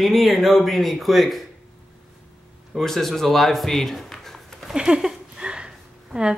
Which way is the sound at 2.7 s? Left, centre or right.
Centre.